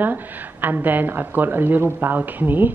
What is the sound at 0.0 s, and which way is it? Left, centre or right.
Speech, right.